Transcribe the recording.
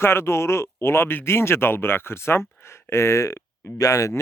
Yukarı doğru olabildiğince dal bırakırsam yani.